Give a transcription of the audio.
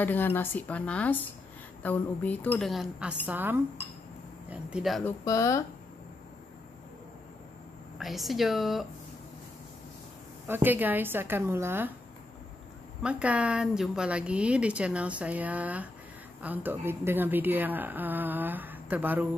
Dengan nasi panas, daun ubi itu dengan asam, dan tidak lupa air sejuk. Okey guys, saya akan mula makan. Jumpa lagi di channel saya untuk dengan video yang terbaru.